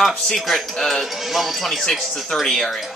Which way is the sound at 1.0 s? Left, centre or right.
Centre.